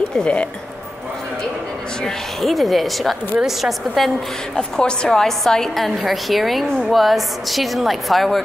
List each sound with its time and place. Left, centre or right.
0.1 s speech: centre
2.0 s a woman's voice: centre
4.6 s a woman's voice: centre